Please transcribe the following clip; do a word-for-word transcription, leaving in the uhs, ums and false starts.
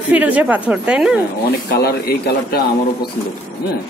ফিরোজা পাথর, তাই না? হ্যাঁ, অনেক কালার, এই কালারটা আমারও পছন্দ। হ্যাঁ।